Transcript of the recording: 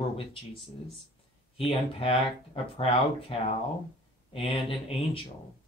Were with Jesus. He unpacked a proud cow and an angel.